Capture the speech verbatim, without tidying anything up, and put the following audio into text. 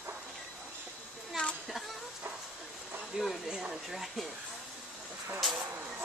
No. Dude, Anna, try it. That's hilarious.